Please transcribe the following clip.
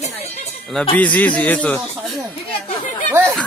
Na busy ji chu.